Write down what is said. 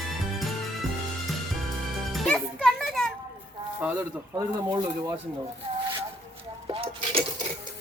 കണ്ടു ഞാൻ. ആ, അതെടുത്തോ, അതെടുത്തോ, മുകളിൽ വെച്ചോ, വാഷിംഗ്.